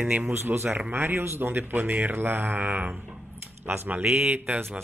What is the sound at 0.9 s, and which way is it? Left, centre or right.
Speech, right.